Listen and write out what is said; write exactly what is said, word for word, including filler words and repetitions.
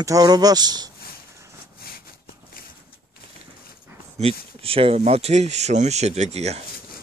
მთავრობას მათი შრომის შედეგია.